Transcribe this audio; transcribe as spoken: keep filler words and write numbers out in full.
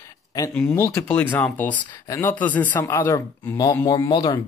And multiple examples, and not as in some other mo- more modern.